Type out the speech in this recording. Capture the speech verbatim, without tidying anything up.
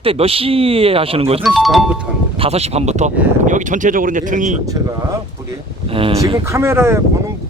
그때 몇 시에 하시는 거죠? 다섯 시 반부터 합니다. 다섯 시 반부터? 예. 여기 전체적으로 이제 예, 등이 전체가 불이. 예. 지금 카메라에 보는.